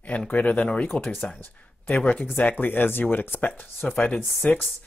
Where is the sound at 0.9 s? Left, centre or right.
Left.